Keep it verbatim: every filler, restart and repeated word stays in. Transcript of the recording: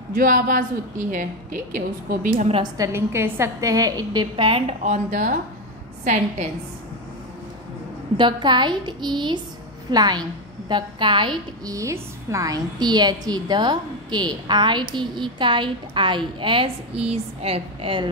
जो आवाज़ होती है, ठीक है, उसको भी हम रस्टलिंग कह सकते हैं। It depend on the sentence. The kite is flying. The kite is flying. T H E the K I T E kite, I S is F L.